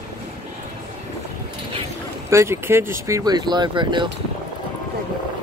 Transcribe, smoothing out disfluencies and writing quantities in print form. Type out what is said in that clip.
Bet you Kansas Speedway is live right now.